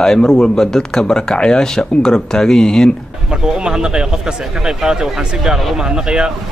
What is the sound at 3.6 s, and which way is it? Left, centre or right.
Speech, centre.